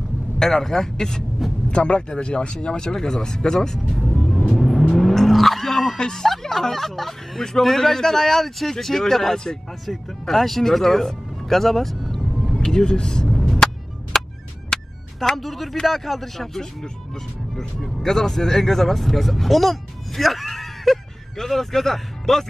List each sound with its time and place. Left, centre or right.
0.4 s speech: centre
1.7 s speech: left
4.2 s vehicle: centre
6.5 s speech: centre
12.5 s speech: centre
13.3 s vehicle: centre
14.1 s chop: centre
14.7 s music: centre
15.8 s speech: centre
17.7 s speech: centre